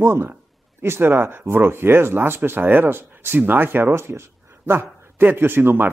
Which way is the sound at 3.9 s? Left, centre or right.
Right.